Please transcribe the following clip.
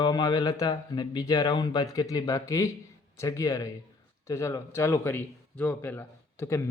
આવેલ હતા અને બીજા રાઉન્ડ બાદ કેટલી બાકી જગ્યા રહી. તો ચાલો ચાલુ કરીએ. જો પહેલાં તો કે.